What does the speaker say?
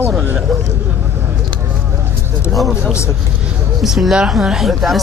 عرف نفسك. بسم الله الرحمن الرحيم.